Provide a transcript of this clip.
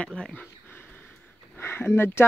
Like, and the